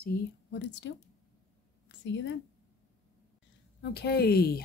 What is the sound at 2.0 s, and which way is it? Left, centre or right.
Speech, left.